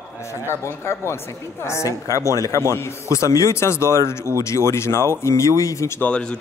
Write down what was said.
Esse é carbono, carbono, sem pintar. Sem carbono, ele é carbono. Isso. Custa 1.800 dólares o de original e 1.020 dólares o de